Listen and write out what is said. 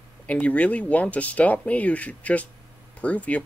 And you really want to stop me? You should just prove your